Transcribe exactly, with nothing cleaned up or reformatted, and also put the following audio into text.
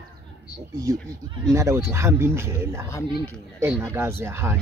You- in other words, uhamba indlela Uhamba indlela engakaze.